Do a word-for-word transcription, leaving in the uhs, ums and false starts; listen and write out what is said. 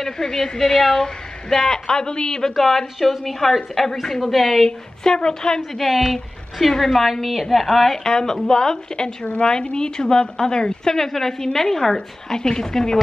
In a previous video that I believe God shows me hearts every single day, several times a day, to remind me that I am loved and to remind me to love others. Sometimes when I see many hearts, I think it's gonna be